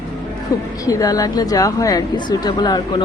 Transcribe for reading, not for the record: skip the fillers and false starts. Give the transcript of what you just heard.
খুব খিদা লাগলে যা হয় আর কি, সুইটেবল আর কোনো।